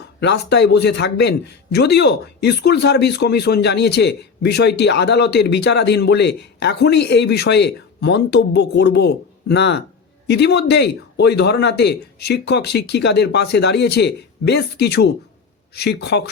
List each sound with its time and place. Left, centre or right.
0.2 s speech: left